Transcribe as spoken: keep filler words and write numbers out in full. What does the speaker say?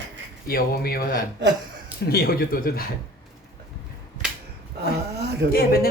เอี่ยวบ่มีว่าซั่น เอี่ยวอยู่ตัวสุดท้าย อ่าเดี๋ยว เจ๊เป็น